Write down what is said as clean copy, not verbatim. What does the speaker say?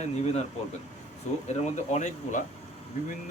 নেবেন আর পরবেন। সো এটার মধ্যে অনেকগুলা বিভিন্ন।